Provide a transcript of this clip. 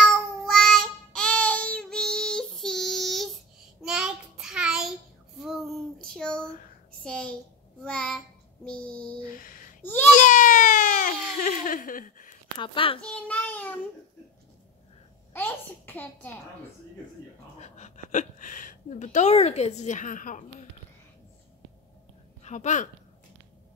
Y A B C. Next time, won't you sing with me? 耶！好棒！ 那不都是给自己喊好吗？好棒！